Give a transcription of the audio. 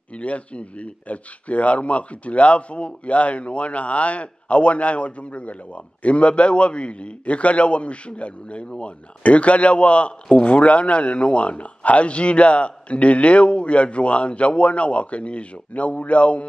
Ili yatsindji, yatsike harumwa khitilafu yahe no wana hahe, hau wana hahe wadjo mrenga lawama. Embabayi wa pvili, ekala wa mishindano na ino wana. Ekala wa uvurana neno wana. Hazila ndeleu yadjohandza wana wake nizo. Na ula